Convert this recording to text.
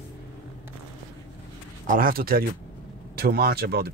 I don't have to tell you too much about the